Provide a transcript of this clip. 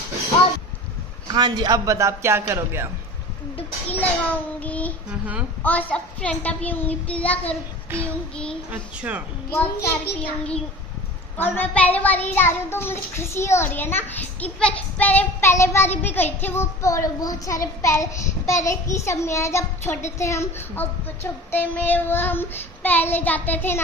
और हाँ जी, अब बता, आप क्या करोगे आप? डुबकी लगाऊंगी और सब फ्रंटा पीऊंगी, पिज्जा कर पीऊंगी। अच्छा, बहुत सारे पीऊंगी। और मैं पहले बार ही जा रही हूँ तो मुझे खुशी हो रही है ना कि पहले बारी भी गई थी वो बहुत सारे पहले की समय जब छोटे थे हम और छोटे में वो हम पहले जाते थे ना।